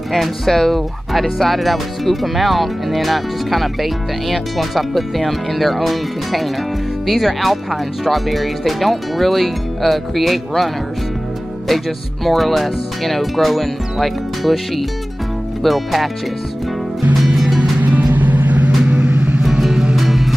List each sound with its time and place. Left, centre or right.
0.1 s speech: centre
12.3 s speech: centre
17.2 s music: centre
17.6 s music: right
18.9 s vehicle: right
19.6 s music: centre
20.0 s music: centre